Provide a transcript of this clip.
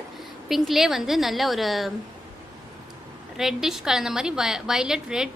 பிங்க்லேயே வந்து நல்ல ஒரு ரெட்டிஷ் கலந்த மாதிரி வயலட் ரெட்.